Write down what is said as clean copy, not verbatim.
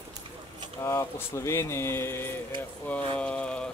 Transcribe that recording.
Po Sloveniji.